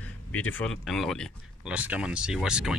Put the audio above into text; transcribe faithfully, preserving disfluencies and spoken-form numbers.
Beautiful and lovely. Let's come and see what's going.